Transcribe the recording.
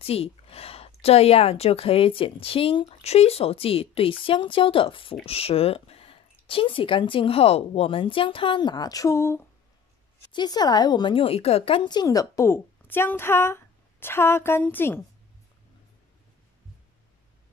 剂，这样就可以减轻催熟剂对香蕉的腐蚀。清洗干净后，我们将它拿出。接下来，我们用一个干净的布将它擦干净。